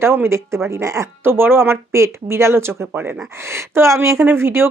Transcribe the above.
আমি দেখতে পারি না, এত বড় আমার পেট, বিড়ালও চোখে পড়ে না। তো আমি এখানে ভিডিও।